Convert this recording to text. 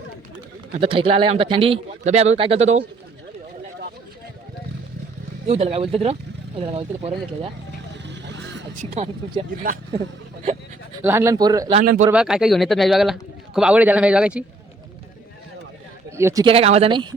आता थैकला आलाय आमचा थँडी. दब्या काय करतो तो? येऊ त्याला काय बोलतो तुला? त्याला काय बोलतो? पोरं घेतलं या. अच्छी कान तुझ्या. लहान लहान पोर, लहान लहान पोर बघा काय काय घेऊन येतात मॅच बघायला. खूप आवड आहे त्याला मॅच बघायची. यो चिक्या काय कामाचा नाही.